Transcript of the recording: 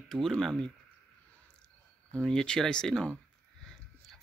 Meu amigo. Eu não ia tirar isso aí não.